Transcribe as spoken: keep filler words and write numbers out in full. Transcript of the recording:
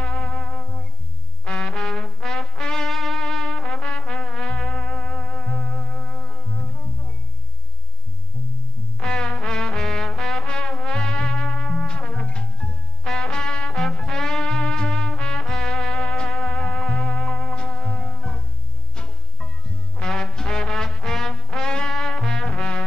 (no speech)